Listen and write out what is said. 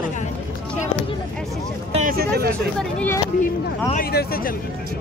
ऐसे चलो, ऐसे करेंगे ये भीम घाट। हाँ इधर से चल।